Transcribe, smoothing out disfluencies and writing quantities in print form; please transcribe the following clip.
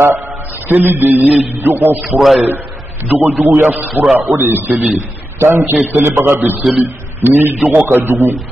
Seli de ye jogo fura ye, jogojuguya fura, o de ye seli ye. Tant que selibaga bɛ seli, n'i jogo ka jugu.